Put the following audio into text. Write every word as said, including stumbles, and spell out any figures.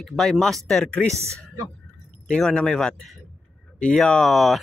By Master Chris. Tingon na may vat. Yo.